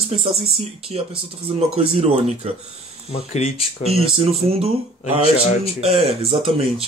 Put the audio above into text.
Pensassem que a pessoa tá fazendo uma coisa irônica. Uma crítica, né? Isso, e no fundo, a arte. É, exatamente.